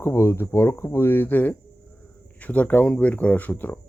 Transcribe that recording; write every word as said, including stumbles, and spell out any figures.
পদ্ধতি, পরোক্ষ পদ্ধতিতে সুতার কাউন্ট বের করার সূত্র।